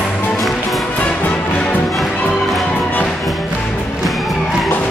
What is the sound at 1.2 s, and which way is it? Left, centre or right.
Music, left.